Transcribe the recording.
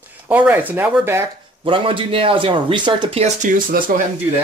Alright, so now we're back. What I'm going to do now is I'm going to restart the PS2, so let's go ahead and do that.